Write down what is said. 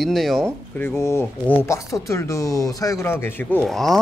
있네요. 그리고 오, 박스터틀도 사육을 하고 계시고.